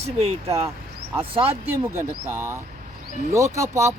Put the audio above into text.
తీసివేయుట అసాధ్యము గనుక లోక పాప.